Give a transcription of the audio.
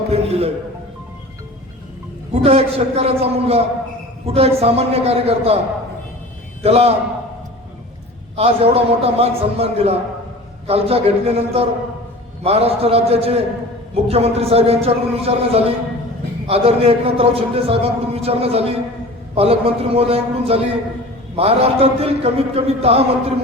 प्रेम दिलंय. कुठे एक शेतकऱ्याचा मुलगा, कुठे एक सामान्य कार्यकर्ता, त्याला आज एवढा मोठा मान सन्मान दिला. कालच्या घटनेनंतर महाराष्ट्र राज्याचे मुख्यमंत्री साहेब यांच्याकडून विचारणा झाली, आदरणीय एकनाथराव शिंदे साहेबांकडून विचारणा झाली, पालकमंत्री महोदयांकडून झाली. महाराष्ट्रातील कमीत कमी 10 मंत्री.